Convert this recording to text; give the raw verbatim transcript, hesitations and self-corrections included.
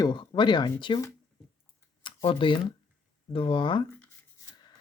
Варіантів. Один, два.